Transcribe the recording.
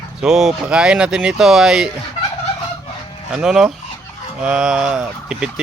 So pakain natin ito ay ano no? Tipid.